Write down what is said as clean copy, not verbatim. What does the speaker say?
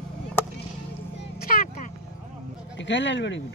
छक्का। के खेले बड़ी।